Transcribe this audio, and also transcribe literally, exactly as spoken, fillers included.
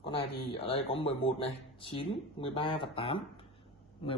Con này thì ở đây có mười một này, chín, mười ba và tám.